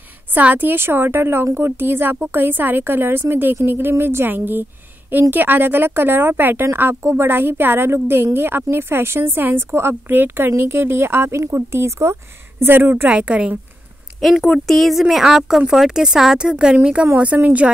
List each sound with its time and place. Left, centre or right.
0.3 s a woman's voice: right
13.1 s speech: centre
14.2 s speech: centre; by 17.6 s right